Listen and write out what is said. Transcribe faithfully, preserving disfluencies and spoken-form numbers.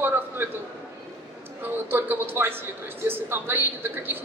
Но это только вот в Азии, то есть если там доедет до каких